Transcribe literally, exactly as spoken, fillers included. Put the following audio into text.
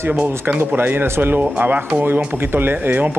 Iba buscando por ahí en el suelo abajo, iba un poquito, iba un